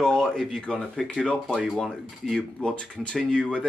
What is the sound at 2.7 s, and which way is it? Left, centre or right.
Speech, left.